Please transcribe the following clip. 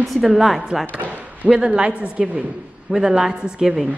See the light, like where the light is giving, where the light is giving.